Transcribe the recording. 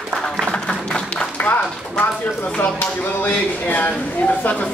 Mom's here from the South Milwaukee Little League, and you've been such a